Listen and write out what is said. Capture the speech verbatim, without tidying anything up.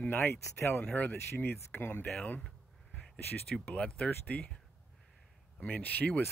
Knight's telling her that she needs to calm down and she's too bloodthirsty. I mean, she was